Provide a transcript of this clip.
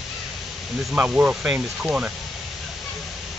And this is my world famous corner.